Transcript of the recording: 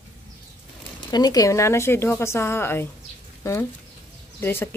Kani kay nana siya duha ka saha ay. Diri sa.